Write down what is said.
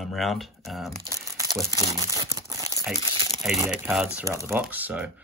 Round with the 88 cards throughout the box. So